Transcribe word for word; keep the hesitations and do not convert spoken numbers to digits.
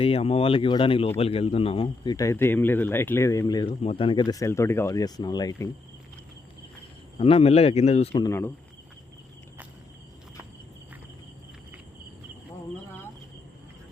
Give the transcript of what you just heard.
ఈ అమ్మ వాళ్ళకి ఇవ్వడానికి లోపలికి వెళ్తున్నాము. ఇటైతే ఏం లేదు, లైట్ లేదు, ఏం లేదు. మొత్తానికైతే సెల్ తోటి కవర్ చేస్తున్నాం లైటింగ్. అన్న మెల్లగా కింద చూసుకుంటున్నాడు.